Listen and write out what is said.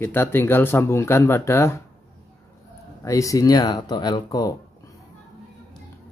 Kita tinggal sambungkan pada IC-nya atau elko.